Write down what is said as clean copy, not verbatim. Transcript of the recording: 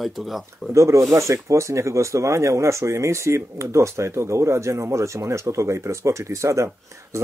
I toga. Dobro, od vašeg posljednjeg gostovanja u našoj emisiji dosta je toga urađeno, možda ćemo nešto od toga i preskočiti sada.